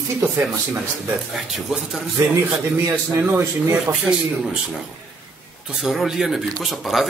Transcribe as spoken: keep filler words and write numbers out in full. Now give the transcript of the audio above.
Το θέμα σήμερα στην ΠΕΔ. Ε, και εγώ θα τα αρνηθώ. Δεν είχατε μία συνεννόηση, μία επαφή; Ποια συνεννόηση να έχω; Το θεωρώ λίγα επικός απαράδεκτο.